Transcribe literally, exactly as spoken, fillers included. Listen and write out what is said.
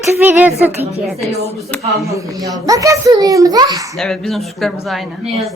Videosu çekiyoruz. Bakın suyumuza. Evet, bizim çocuklarımız aynı.